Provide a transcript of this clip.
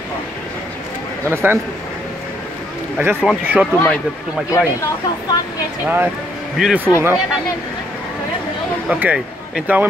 You understand? I just want to show to my client. Ah, beautiful, no? Ok. Então.